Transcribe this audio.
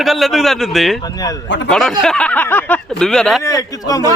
కళ్ళు ఎందుకు తన్నింది? నువ్వేనా?